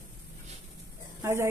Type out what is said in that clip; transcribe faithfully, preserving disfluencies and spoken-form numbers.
Mas aí